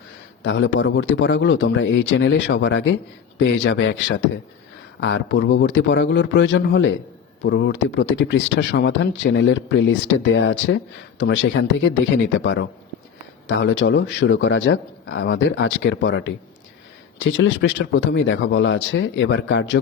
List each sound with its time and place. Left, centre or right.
0.4 s a man's voice: left